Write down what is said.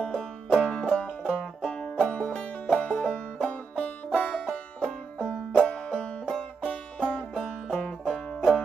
(no speech)